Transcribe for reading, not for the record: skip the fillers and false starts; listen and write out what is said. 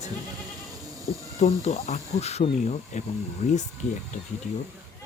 অত্যন্ত আকর্ষণীয় এবং রিস্কি একটা ভিডিও।